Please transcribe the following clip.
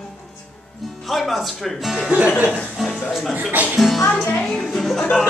Hi, Maths Crew. Hi, Dave.